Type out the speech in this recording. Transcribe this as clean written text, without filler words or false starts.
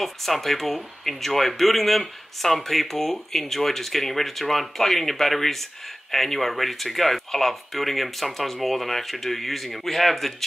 Some people enjoy building them, some people enjoy just getting ready to run, plugging in your batteries, and you are ready to go. I love building them sometimes more than I actually do using them. We have the